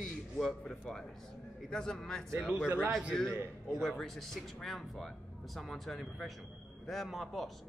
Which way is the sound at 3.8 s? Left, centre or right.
Centre.